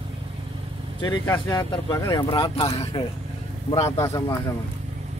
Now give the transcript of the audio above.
Ciri khasnya terbakar ya merata, merata sama-sama.